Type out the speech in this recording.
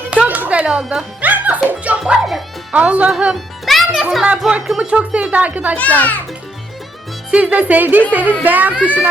Çok güzel oldu. Ben de sokacağım bana ne? Allah'ım. Ben de Bunlar bu akımı çok sevdi arkadaşlar. Siz de sevdiyseniz beğen tuşuna